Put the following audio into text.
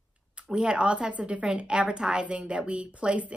We had all types of different advertising that we placed